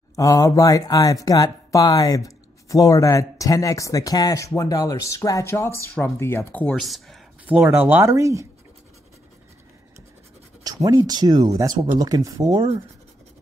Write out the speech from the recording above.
All right, I've got 5 Florida 10X the cash $1 scratch-offs from the, of course, Florida Lottery. 22, that's what we're looking for.